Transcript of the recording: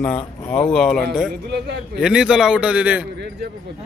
ఆవు కావాలంటే ఎన్ని ఈతలు ఆవు ఉంటుంది ఇది?